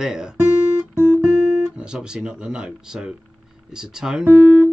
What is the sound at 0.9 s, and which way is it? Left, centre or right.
Guitar, right.